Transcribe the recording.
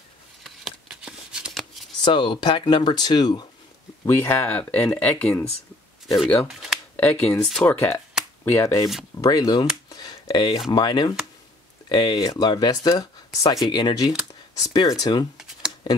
So, pack number 2, we have an Ekans. There we go. Ekans Torracat. We have a Breloom, a Minun, a Larvesta, Psychic Energy, Spiritomb, and